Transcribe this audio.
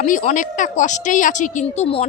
আমি অনেকটা কষ্টেই আছি, কিন্তু মনে।